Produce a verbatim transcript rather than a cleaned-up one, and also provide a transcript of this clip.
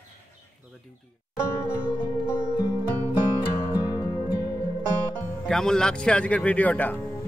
কেমন লাগছে আজকের ভিডিওটা?